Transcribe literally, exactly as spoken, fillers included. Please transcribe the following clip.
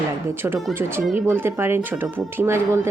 লাগবে। ছোটো কুচো চিংড়ি বলতে পারেন, ছোটো পুঁটি মাছ বলতে।